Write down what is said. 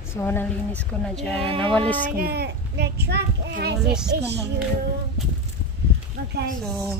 So, nalinis ko na dyan. Nawalis ko na. The truck has an Nawalis ko na. issue because So,